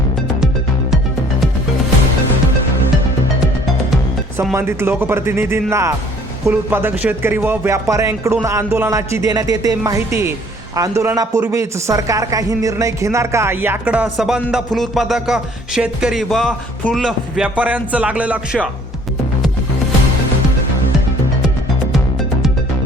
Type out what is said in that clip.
संबंधित लोकप्रतिनिधींना फुल उत्पादक शेतकरी व व्यापाऱ्यांकडून आंदोलनाची देण्यात येते माहिती. आंदोलनापूर्वीच सरकार काही निर्णय घेणार का, याकडं सबंध फुल उत्पादक शेतकरी व फुल व्यापाऱ्यांचं लागलं लक्ष.